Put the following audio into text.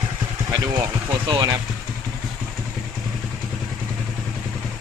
มาดูของโคโซ่นะครับ